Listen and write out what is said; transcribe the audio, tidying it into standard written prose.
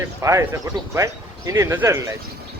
એક ભાઈ છે બટુકભાઈ, એની નજર લાગી.